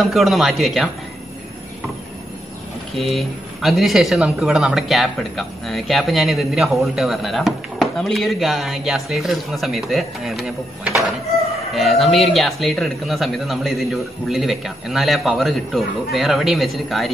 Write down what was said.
നമുക്ക് ഇവിടെ നിന്ന് മാറ്റി വെക്കാം. ഓക്കെ, അതിനുശേഷം നമുക്കിവിടെ നമ്മുടെ ക്യാപ്പ് എടുക്കാം. ക്യാപ്പ് ഞാനിത് എന്തിനാ ഹോൾട്ട് പറഞ്ഞുതരാം. നമ്മൾ ഈ ഒരു ഗ്യാസ് ലൈറ്റർ എടുക്കുന്ന സമയത്ത്, ഇത് ഞാൻ ഇപ്പോൾ വാങ്ങിയതാണ്. നമ്മൾ ഈ ഒരു ഗ്യാസ് ലൈറ്റർ എടുക്കുന്ന സമയത്ത് നമ്മൾ ഇതിന്റെ ഉള്ളിൽ വെക്കാം, എന്നാലേ ആ പവർ കിട്ടുള്ളൂ. വേറെ എവിടെയും വെച്ചിട്ട്.